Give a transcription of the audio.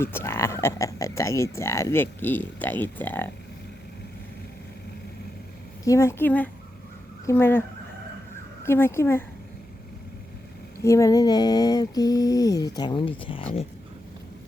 อิจฉา ช้างอิจฉาเรียกกี้ช้างอิจฉา กี้มากี้มา กี้มาเร็ว กี้มากี้มา กี้มาเร็วกี้ช้างมันอิจฉาเลย